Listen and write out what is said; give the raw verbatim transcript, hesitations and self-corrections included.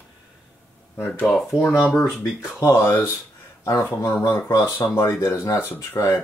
I'm gonna draw four numbers because I don't know if I'm gonna run across somebody that is not subscribed.